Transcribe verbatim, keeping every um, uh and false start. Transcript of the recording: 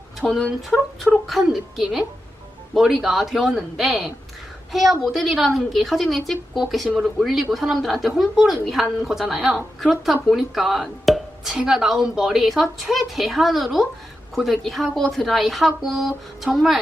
저는 초록초록한 느낌의 머리가 되었는데, 헤어 모델이라는 게 사진을 찍고 게시물을 올리고 사람들한테 홍보를 위한 거잖아요. 그렇다 보니까 제가 나온 머리에서 최대한으로 고데기하고 드라이하고 정말.